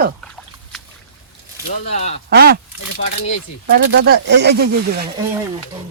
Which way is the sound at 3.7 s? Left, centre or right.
Right.